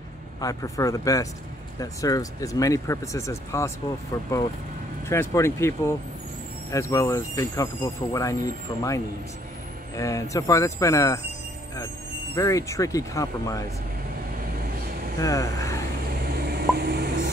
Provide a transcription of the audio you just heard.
I prefer the best that serves as many purposes as possible for both transporting people as well as being comfortable for what I need for my needs. And so far that's been a very tricky compromise.